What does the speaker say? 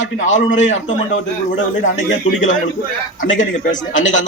ஆளுநரை அர்த்த மண்டபத்திற்குள் விடவில்லை. அன்னைக்கு ஏன் துடிக்கல உங்களுக்கு? அன்னைக்கே நீங்க பேசல. அன்னைக்கு அந்த.